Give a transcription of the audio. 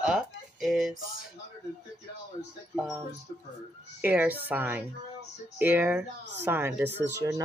Up is air sign. Air sign. This is your